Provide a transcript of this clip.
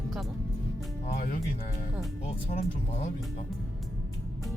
잠깐만. 아, 여기네. 어. 어, 사람 좀 많아 보인다.